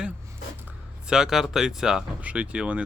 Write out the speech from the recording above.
Ця карта і ця. Обшиті вони.